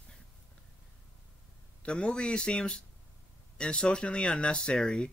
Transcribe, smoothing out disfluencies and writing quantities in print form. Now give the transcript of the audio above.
The movie seems insultingly unnecessary.